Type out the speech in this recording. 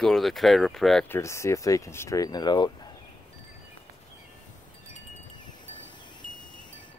Go to the chiropractor to see if they can straighten it out.